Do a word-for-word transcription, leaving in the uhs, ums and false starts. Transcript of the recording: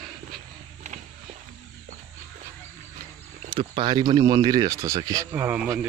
त्यो पारी पनि मन्दिरै जस्तो छ कि? मन्दिर।